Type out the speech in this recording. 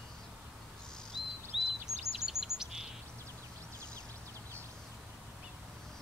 (no speech)